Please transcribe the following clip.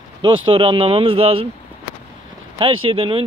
Dosdoğru anlamamız lazım. Her şeyden önce.